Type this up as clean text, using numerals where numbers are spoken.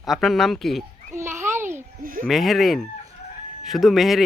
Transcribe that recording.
আপনার নাম কি? মেহেরিন। মেহেরিন, শুধু মেহেরিন।